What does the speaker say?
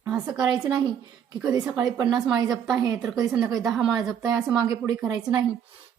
असं करायचं नाही की कधी सकाळी 50 माळी जपत आहे तर कधी संध्याकाळी 10 माळ जपत आहे, असं मागे पुढे करायचं नाही.